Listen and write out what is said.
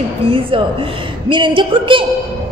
Piso. Miren, yo creo que